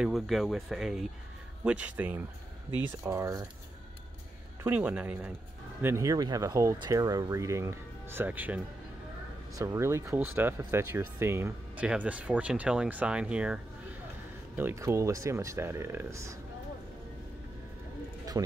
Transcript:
They would go with a witch theme. These are $21.99. Then here we have a whole tarot reading section. So really cool stuff if that's your theme. So you have this fortune telling sign here. Really cool. Let's see how much that is.